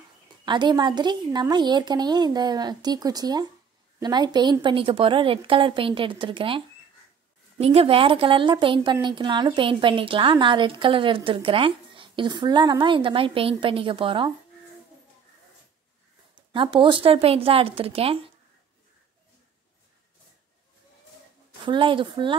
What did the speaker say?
அதே மாதிரி நம்ம ஏற்கனவே இந்த தீக்குச்சியை இந்த மாதிரி பெயிண்ட் பண்ணிக்க போகிறோம். Red colour paint எடுத்திருக்கிறேன். நீங்கள் வேறு கலரில் பெயிண்ட் பண்ணிக்கலாலும் பெயிண்ட் பண்ணிக்கலாம். நான் ரெட் கலர் எடுத்திருக்கிறேன். இது ஃபுல்லாக நம்ம இந்த மாதிரி பெயிண்ட் பண்ணிக்க போகிறோம். நான் போஸ்டர் பெயிண்ட் தான் எடுத்திருக்கேன். ஃபுல்லாக இது ஃபுல்லாக.